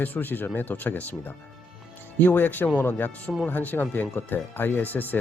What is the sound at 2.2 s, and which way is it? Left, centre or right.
Speech, left.